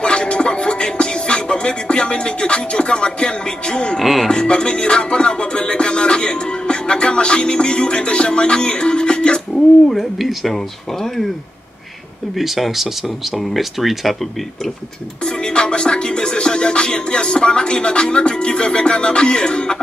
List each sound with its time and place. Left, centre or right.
0.0 s music: left
4.0 s speech: centre
4.3 s music: left
9.5 s speech: centre
12.4 s speech: centre
15.2 s music: left